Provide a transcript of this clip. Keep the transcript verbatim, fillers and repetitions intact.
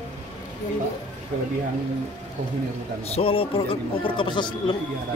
Kelebihan penghuni rutan. Soal over, over kapasitas.